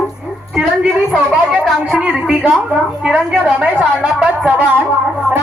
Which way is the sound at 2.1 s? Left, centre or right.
Centre.